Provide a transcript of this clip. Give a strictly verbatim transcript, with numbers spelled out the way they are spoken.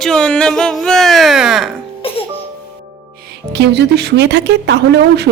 সোনা বাবা। কেউ যদি শুয়ে থাকে তাহলে ও শুয়ে।